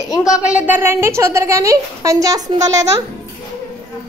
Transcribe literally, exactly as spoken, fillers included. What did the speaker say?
ఇంకొకళ్ళు ఇద్దరు రండి, చూద్దరు కానీ పని చేస్తుందో లేదో.